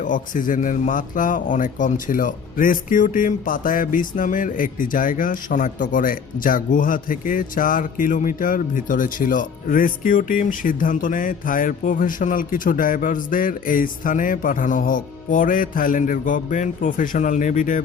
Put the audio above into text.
অক্সিজেনের মাত্রা অনেক কম ছিল। Rescue team Pattaya beach নামের একটি জায়গা শনাক্ত করে, যা গুহা থেকে 4 কিলোমিটার ভিতরে ছিল। রেস্কিউ টিম সিদ্ধান্ত নেয় থাইয়ের প্রফেশনাল কিছু ডাইভার্সদের এই স্থানে পাঠানো হোক। পরে থাইল্যান্ডের government professional navy.